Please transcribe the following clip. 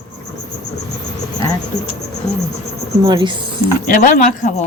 আর একটু মরিচ। এবার মাখাবো।